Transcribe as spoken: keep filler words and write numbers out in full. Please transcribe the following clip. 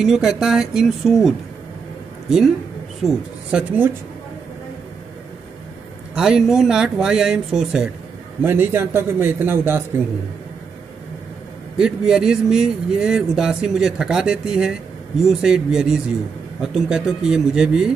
कहता है इन सूद, इन सूद सचमुच। I know not why I am so sad, मैं नहीं जानता कि मैं इतना उदास क्यों हूँ। It wearies me, ये उदासी मुझे थका देती है। You say it wearies you, और तुम कहते हो कि ये मुझे भी।